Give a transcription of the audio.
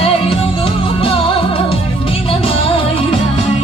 Yolu var, ninanay.